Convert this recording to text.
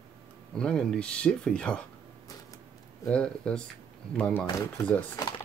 I'm not gonna do shit for y'all. That's my mind, because that's